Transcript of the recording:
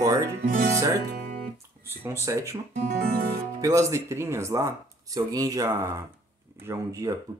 Acorde, certo? Si com sétima. Pelas letrinhas lá, se alguém já um dia por